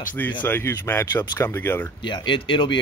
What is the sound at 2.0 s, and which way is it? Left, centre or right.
Speech, left.